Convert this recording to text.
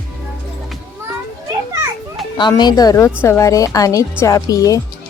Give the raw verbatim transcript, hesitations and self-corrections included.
અમે દરરોજ સવારે આની જ ચા પીએ.